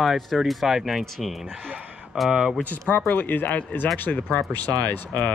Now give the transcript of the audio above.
35 19, which is actually the proper size.